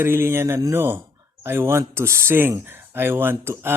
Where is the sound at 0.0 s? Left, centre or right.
Right.